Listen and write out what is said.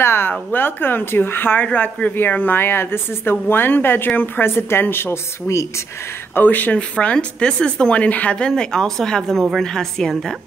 Welcome to Hard Rock Riviera Maya. This is the one-bedroom presidential suite, ocean front. This is the one in heaven. They also have them over in Hacienda.